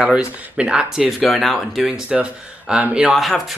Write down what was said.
Calories, been active, going out and doing stuff. You know, I have